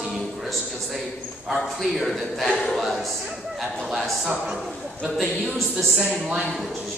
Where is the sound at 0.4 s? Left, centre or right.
Centre.